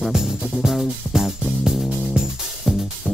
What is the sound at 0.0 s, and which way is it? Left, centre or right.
Music, centre.